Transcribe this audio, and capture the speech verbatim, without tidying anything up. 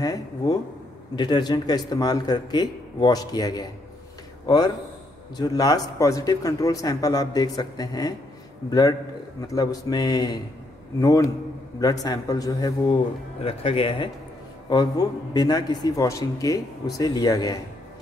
है वो डिटर्जेंट का इस्तेमाल करके वॉश किया गया है। और जो last positive control sample आप देख सकते हैं, ब्लड मतलब उसमें known blood sample जो है वो रखा गया है और वो बिना किसी वॉशिंग के उसे लिया गया है।